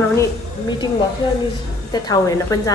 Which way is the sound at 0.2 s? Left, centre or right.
Centre.